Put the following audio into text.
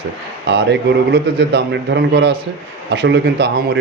আর এই গরুগুলোতে যে দাম নির্ধারণ করা আছে আসলে কিন্তু আহামরি।